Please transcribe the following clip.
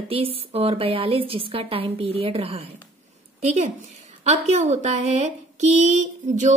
38 और 42 जिसका time period रहा है, ठीक है। अब क्या होता है कि जो